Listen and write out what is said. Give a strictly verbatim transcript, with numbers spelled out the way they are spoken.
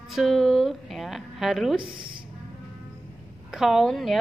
To ya, harus count ya.